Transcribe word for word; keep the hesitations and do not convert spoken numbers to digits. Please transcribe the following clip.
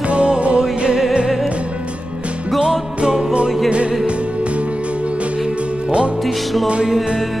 Tvoje, gotovo je, otišlo je.